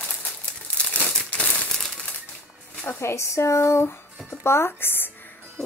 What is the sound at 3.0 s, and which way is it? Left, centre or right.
Speech, left.